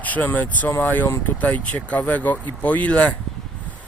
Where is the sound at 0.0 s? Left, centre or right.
Left.